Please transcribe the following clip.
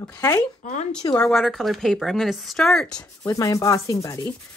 Okay, on to our watercolor paper. I'm going to start with my embossing buddy.